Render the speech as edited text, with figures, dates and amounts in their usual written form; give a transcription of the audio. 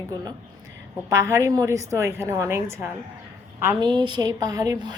এগুলো। ও পাহাড়ি মরিচ তো এখানে অনেক ঝাল। আমি সেই পাহাড়ি।